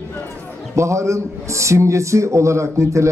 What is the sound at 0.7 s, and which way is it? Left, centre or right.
A man's voice, right.